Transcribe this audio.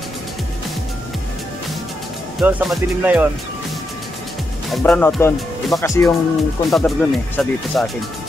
Doon sa madilim na yon, nag-brown out doon. Iba kasi yung kontador doon eh, sa dito sa akin.